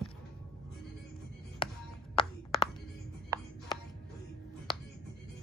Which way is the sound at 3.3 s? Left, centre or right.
Centre.